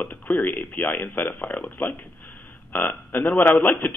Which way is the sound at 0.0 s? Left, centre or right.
Left.